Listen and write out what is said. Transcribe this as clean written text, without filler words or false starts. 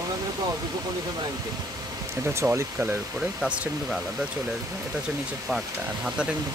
এটা হচ্ছে অলিভ কালারের উপরে, কাজটা কিন্তু আলাদা চলে আসবে। এটা হচ্ছে নিচের পাড়টা, আর হাতাটা কিন্তু।